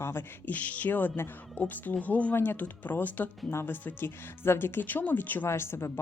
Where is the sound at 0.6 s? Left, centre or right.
Left.